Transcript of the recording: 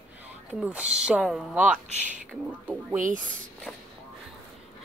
You can move so much. You can move the waist.